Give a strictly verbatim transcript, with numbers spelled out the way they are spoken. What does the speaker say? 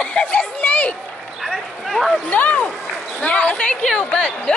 It's a snake! What? No! No. Yeah, thank you, but no.